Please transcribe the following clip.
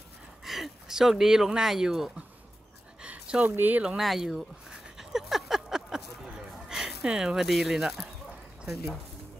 โชคดีหลวงหน้าอยู่ โชคดีหลวงหน้าอยู่ เออพอดีเลยเนาะโชคดี